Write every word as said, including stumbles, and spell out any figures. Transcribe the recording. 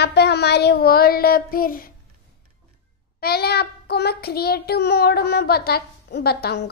यहाँ पे हमारी वर्ल्ड है। फिर पहले आपको मैं क्रिएटिव मोड में बता बताऊंगा।